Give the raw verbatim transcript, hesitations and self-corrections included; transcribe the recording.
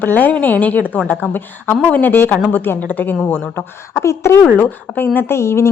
പിള്ളേർ പിന്നെ ഏണിയൊക്കെ എടുത്ത് ഉണ്ടാക്കാൻ പോയി. അമ്മ പിന്നെ ദേ കണ്ണും പൊത്തി എന്റെ അടുത്തേക്ക് ഇങ്ങ് പോന്നു കേട്ടോ. അപ്പോൾ ഇത്രയേ ഉള്ളൂ. അപ്പോൾ ഇന്നത്തെ ഈവനിങ്.